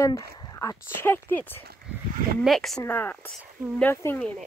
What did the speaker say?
And I checked it the next night. Nothing in it.